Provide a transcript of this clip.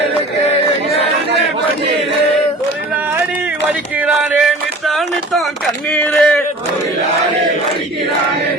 தொழிலாளி வடிக்கிறானே நித்தம் நித்தம் கண்ணீரே.